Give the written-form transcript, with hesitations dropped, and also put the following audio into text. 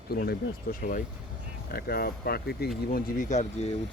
তুলনায় ব্যস্ত সবাই। একটা প্রাকৃতিক জীবন জীবিকার যে।